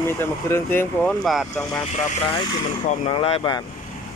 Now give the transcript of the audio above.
មានតែមួយគ្រឿងទេបងប្អូនបាទចង់បានប្រើប្រាស់គឺមិនខំណងឡើយបាទ។